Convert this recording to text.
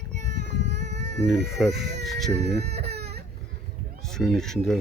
Nilüfer çiçeği suyun içinde.